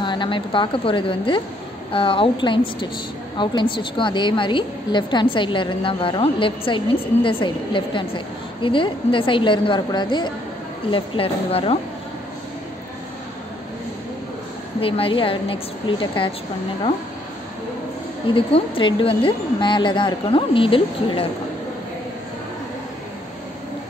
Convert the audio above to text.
நம்ம இப்போ பார்க்க போகிறது வந்து outline stitch. Outline ஸ்டிச்சுக்கும் அதே மாதிரி லெஃப்ட் ஹேண்ட் சைடில் இருந்து தான் வரும். Left side means இந்த side, left hand side. இது இந்த சைடில் இருந்து வரக்கூடாது, லெஃப்டில் இருந்து வரும். இதே மாதிரி நெக்ஸ்ட் ப்ளீட்டை கேட்ச் பண்ணிடுறோம். இதுக்கும் த்ரெட் வந்து மேலே தான் இருக்கணும், நீடில் கீழே இருக்கும்.